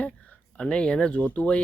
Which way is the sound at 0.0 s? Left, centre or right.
Left.